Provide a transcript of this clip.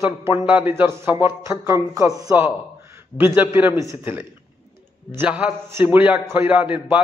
ପଣ୍ଡା ନିଜର ସମର୍ଥକଙ୍କ ସହ ବିଜେପିରେ ମିଶିଥିଲେ, ଯାହା ସିମୁଳିଆ ଖଇରା ନିର୍ବାଚନ।